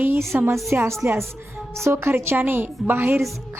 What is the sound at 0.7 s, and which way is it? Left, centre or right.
A woman's voice, right.